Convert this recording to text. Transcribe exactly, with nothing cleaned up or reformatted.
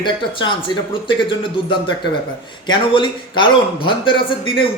এটা একটা চান্স, এটা প্রত্যেকের জন্য দুর্দান্ত একটা ব্যাপার। কেন বলি? কারণ ধনতেরাসের দিনে।